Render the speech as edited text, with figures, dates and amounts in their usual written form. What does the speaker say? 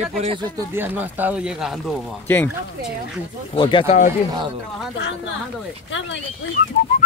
Por eso estos días no ha estado llegando, va. ¿Quién? ¿Por qué ha estado aquí? Trabajando, ve.